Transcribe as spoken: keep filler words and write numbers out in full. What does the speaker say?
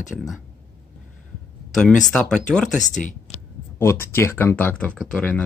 То места потертостей от тех контактов, которые на